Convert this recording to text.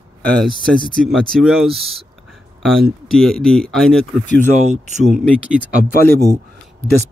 sensitive materials and the INEC refusal to make it available.